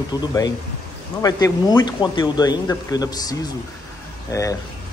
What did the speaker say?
Tudo bem. Não vai ter muito conteúdo ainda, porque eu ainda preciso.